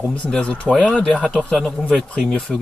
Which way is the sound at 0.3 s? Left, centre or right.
Centre.